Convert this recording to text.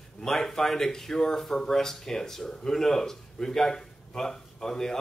Might find a cure for breast cancer. Who knows? We've got, but on the